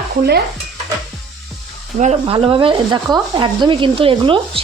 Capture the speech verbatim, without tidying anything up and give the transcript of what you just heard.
খুলে এবার ভালোভাবে দেখো, একদমই কিন্তু এগুলো।